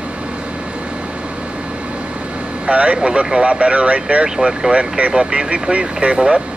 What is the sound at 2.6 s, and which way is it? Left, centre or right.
Speech, right.